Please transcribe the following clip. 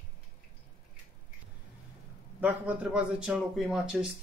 Dacă vă întrebați de ce înlocuim acest